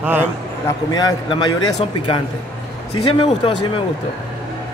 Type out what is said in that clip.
La comida, la mayoría son picantes. Sí, sí me gustó, sí me gustó.